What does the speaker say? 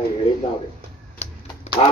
ಹೇಳಿದ್ ನಾವ್ರಿ.